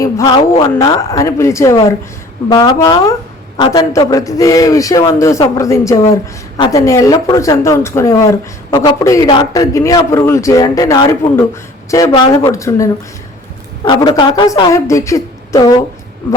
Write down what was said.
భావు అన్న అని పిలిచేవారు. బాబా అతనితో ప్రతి విషయమందు సంప్రదించేవారు. అతన్ని ఎల్లప్పుడూ చెంత ఉంచుకునేవారు. ఒకప్పుడు ఈ డాక్టర్ గినియా పురుగులు చే అంటే నారిపుండు చే బాధపడుచుండెను. అప్పుడు కాకాసాహెబ్ దీక్షిత్తో.